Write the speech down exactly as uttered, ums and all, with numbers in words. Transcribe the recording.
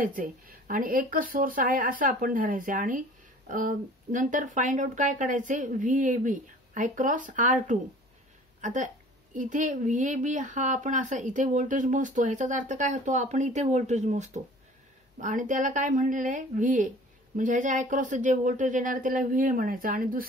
आणि एकच सोर्स आहे असं आपण धरायचं आणि नंतर फाइंड आउट काय करायचे V A B across R two. आता इथे V A B हा आपण असा इथे व्होल्टेज मोजतो, ह्याचाच अर्थ काय होतो, आपण इथे व्होल्टेज मोजतो आणि त्याला काय म्हणलेलं आहे व्ही ए, म्हणजे ह्याच्या अक्रॉस जे व्होल्टेज येणार त्याला व्ही ए म्हणायचं आणि दुसरं.